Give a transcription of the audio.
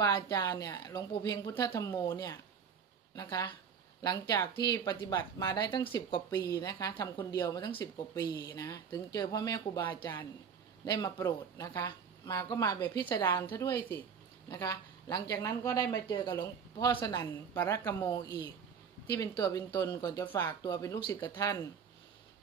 อาจารย์เนี่ยหลวงปู่เพ็งพุทธธรรมโมเนี่ย นะคะ หลังจากที่ปฏิบัติมาได้ตั้ง10 กว่าปีนะคะทำคนเดียวมาตั้ง10 กว่าปีนะถึงเจอพ่อแม่ครูบาอาจารย์ได้มาโปรดนะคะ มาก็มาแบบพิสดารซะด้วยสินะคะ หลังจากนั้นก็ได้มาเจอกับหลวงพ่อสนั่นปรกโมอีก ที่เป็นตัวเป็นตนก่อนจะฝากตัวเป็นลูกศิษย์กับท่าน